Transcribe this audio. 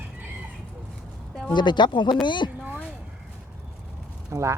แต่ว่า อย่าไปจับของเพิ่นนี่ น้อย นั่นละ